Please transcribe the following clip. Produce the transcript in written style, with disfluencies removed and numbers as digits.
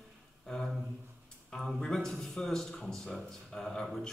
And we went to the first concert at which